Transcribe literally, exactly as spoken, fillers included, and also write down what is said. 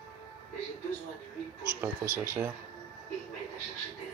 J'ai besoin de lui pour Je sais pas à quoi ça sert. Il m'aide à chercher des